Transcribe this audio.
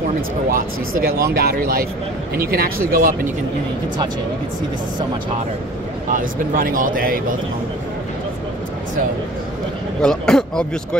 Performance per watt, so you still get long battery life, and you can actually go up and you can touch it. You can see this is so much hotter. It's been running all day, both of them. So, well, obvious question.